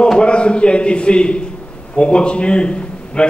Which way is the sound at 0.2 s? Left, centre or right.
Left.